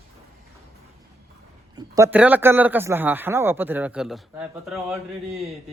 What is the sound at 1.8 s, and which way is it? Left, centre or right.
A man's voice, centre.